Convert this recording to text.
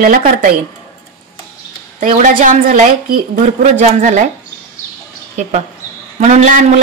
आपल्याला करता येईल. तर एवढा जाम झालाय की भरपूरच जाम झालाय हे पहा. म्हणून लहान मुलांना.